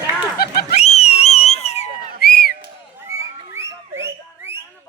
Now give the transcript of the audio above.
நானும்.